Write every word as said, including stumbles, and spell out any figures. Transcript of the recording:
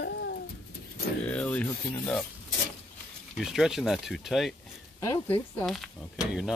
Really hooking it up. You're stretching that too tight. I don't think so. Okay, you're not.